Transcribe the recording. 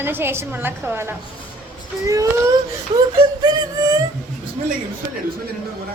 ശേഷമുള്ള കോലം. അയ്യോ, എന്തിനിത്?